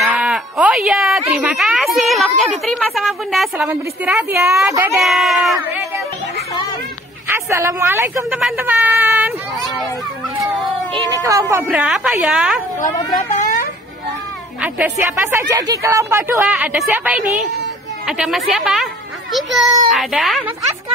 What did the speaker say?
Oh iya, terima kasih. Love-nya diterima sama Bunda. Selamat beristirahat ya. Dadah. Assalamualaikum teman-teman. Ini kelompok berapa ya? Kelompok berapa? Ada siapa saja di kelompok 2? Ada siapa ini? Ada Mas siapa? Mas Kike. Ada? Mas Aska.